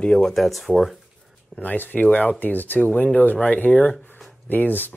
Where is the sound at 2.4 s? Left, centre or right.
Left.